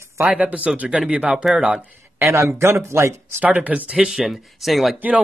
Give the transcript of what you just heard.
5 episodes are going to be about Peridot, and I'm gonna, like, start a petition saying, like, you know